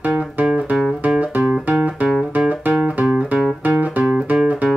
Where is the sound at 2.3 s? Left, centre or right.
Centre.